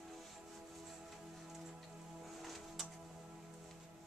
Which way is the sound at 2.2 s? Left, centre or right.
Centre.